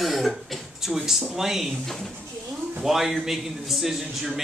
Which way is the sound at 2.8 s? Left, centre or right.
Centre.